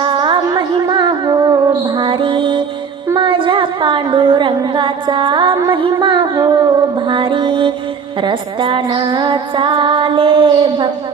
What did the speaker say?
महिमा हो भारी, माझ्या पांडुरंगाचा महिमा हो भारी. रस्त्यानं चाले भक्त.